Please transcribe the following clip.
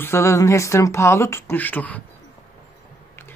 Ustaların hepsini pahalı tutmuştur.